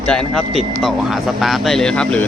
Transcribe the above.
ใจนะครับ ติดต่อหาสตาร์ทได้เลยครับ หรือ